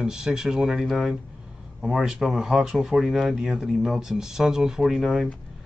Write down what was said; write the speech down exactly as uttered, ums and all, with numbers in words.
Sixers one ninety-nine. Omari Spellman, Hawks one forty-nine. De'Anthony Melton, Suns one forty-nine.